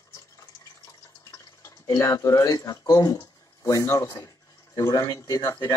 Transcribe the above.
En la naturaleza, ¿cómo? Pues no lo sé. Seguramente nacerá.